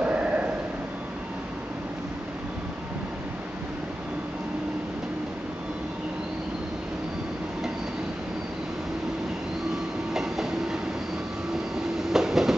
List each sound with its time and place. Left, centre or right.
0.0 s a sound: centre
10.1 s train: centre
12.1 s train: centre